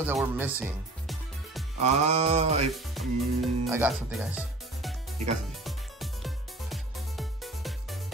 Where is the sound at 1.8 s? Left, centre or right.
Centre.